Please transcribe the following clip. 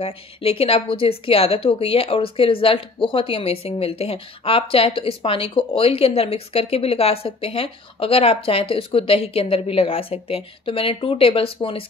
लेकिन अब मुझे इसकी आदत हो गई है और उसके रिज़ल्ट बहुत ही अमेजिंग मिलते हैं। आप चाहें तो इस पानी को ऑयल के अंदर मिक्स करके भी लगा सकते हैं, अगर आप चाहें तो इसको दही के अंदर भी लगा सकते हैं। तो मैंने 2 टेबल स्पून।